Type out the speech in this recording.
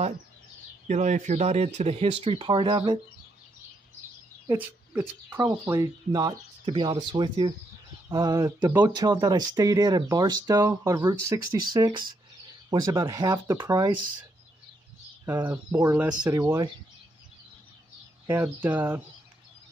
You know, if you're not into the history part of it, it's probably not, to be honest with you. The motel that I stayed in at Barstow on Route 66 was about half the price, more or less anyway. And